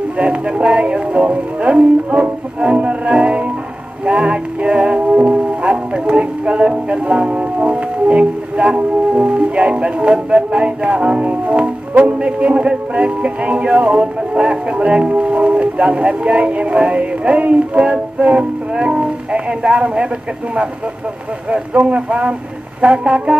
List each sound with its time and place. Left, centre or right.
0.2 s music: right
21.5 s music: right